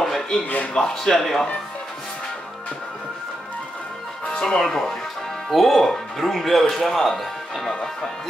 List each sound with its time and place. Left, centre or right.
0.0 s a sound: centre
0.8 s speech: centre
4.4 s speech: left
4.6 s speech: centre
5.5 s speech: centre